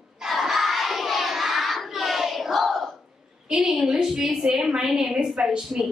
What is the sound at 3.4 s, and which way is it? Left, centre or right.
A woman's voice, right.